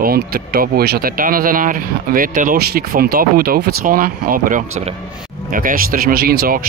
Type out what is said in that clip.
Und der Tabu ist ja dort hinten dann. Wird dann lustig, vom Tabu da raufzukommen. Aber ja, sehen wir. Ja, gestern ist mir so.